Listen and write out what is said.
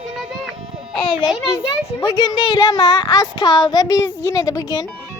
Evet, biz bugün değil ama az kaldı. Biz yine de bugün.